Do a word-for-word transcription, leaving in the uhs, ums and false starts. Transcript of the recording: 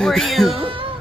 Were you?